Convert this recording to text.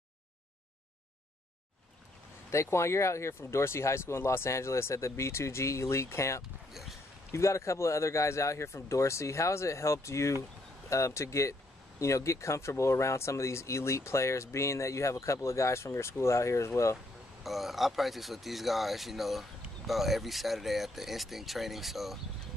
Daquan, you're out here from Dorsey High School in Los Angeles at the B2G Elite Camp. Yes. You've got a couple of other guys out here from Dorsey. How has it helped you to get comfortable around some of these elite players, being that you have a couple of guys from your school out here as well? I practice with these guys, you know, about every Saturday at the Instinct training, so